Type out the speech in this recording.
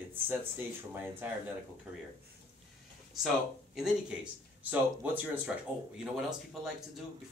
It set stage for my entire medical career. So, in any case, so what's your instruction? Oh, you know what else people like to do?